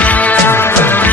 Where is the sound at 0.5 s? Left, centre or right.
Left.